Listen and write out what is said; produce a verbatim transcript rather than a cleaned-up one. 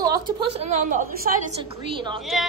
Octopus, and on the other side it's a green octopus.